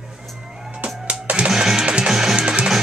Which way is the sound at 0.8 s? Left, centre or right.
Right.